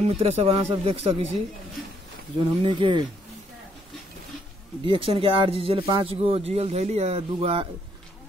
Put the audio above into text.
मित्र सब, अहाँ सब देख सकै छी जोन हमनी के डीएक्सन के 8 GGL 5 गो GL धैली आ 2 गो।